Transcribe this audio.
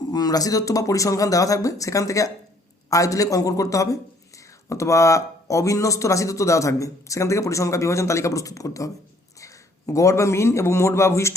রাশিদত্ত বা পরিসংখ্যান দেওয়া থাকবে, সেখান থেকে আয়তলেখ অঙ্কন করতে হবে, অথবা অবিন্যস্ত রাশিদত্ত দেওয়া থাকবে, সেখান থেকে পরিসংখ্যা বিভাজন তালিকা প্রস্তুত করতে হবে। গড় বা মিন এবং মোট বা ভূইষ্ঠ।